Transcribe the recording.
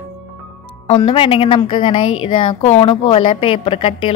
ഒന്ന് വേണമെങ്കിൽ നമുക്കിങ്ങനെ ഇത് കോണ് പോലെ പേപ്പർ കട്ടിയുള്ള.